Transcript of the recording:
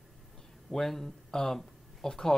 When, of course.